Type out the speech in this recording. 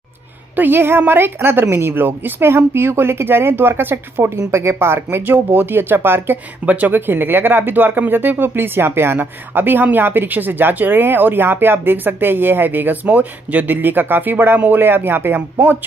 तो ये है हमारा एक another mini vlog. इसमें हम पीयू को लेके जा रहे हैं द्वारका सेक्टर 14 पर के पार्क में, जो बहुत ही अच्छा पार्क है बच्चों के खेलने के लिए। अगर आप भी द्वारका में जाते हैं तो प्लीज यहाँ पे आना। अभी हम यहाँ पे रिक्शे से जा रहे हैं और यहाँ पे आप देख सकते हैं ये है वेगस मॉल, जो दिल्ली का काफी बड़ा मॉल है। अब यहाँ पे हम पहुंच।